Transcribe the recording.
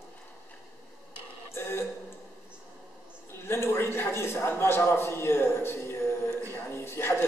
لن أعيد الحديث عن ما جرى في حدث.